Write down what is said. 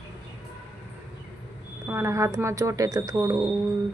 તમારા હાથમાં ચોટે તો થોડું.